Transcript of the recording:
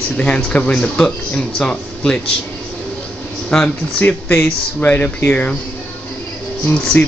See the hands covering the book, and it's not glitch. You can see a face right up here. You can see